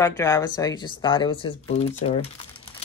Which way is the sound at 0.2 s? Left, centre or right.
Centre.